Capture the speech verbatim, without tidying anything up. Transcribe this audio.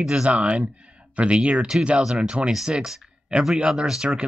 Redesign for the year two thousand twenty-six, every other circular.